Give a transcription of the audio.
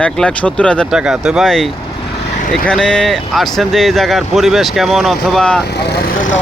1,70,000 টাকা। তো ভাই, এখানে আসছেন যে এই জায়গার পরিবেশ কেমন অথবা? আলহামদুলিল্লাহ।